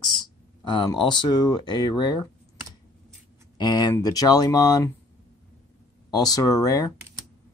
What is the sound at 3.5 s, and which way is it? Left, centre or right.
Speech, centre.